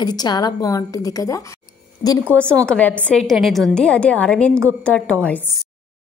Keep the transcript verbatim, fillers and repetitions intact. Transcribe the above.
అది చాలా బాగుంటుంది కదా. దీనికోసం ఒక వెబ్సైట్ అనేది ఉంది, అదే అరవింద్ గుప్తా టాయ్స్.